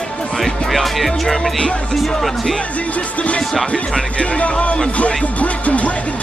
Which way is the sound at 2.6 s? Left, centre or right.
Left.